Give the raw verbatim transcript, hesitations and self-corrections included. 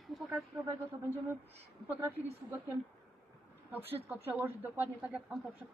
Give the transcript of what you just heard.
Pokastrowego, to będziemy potrafili z Hugotkiem to wszystko przełożyć dokładnie tak, jak on to przekładał.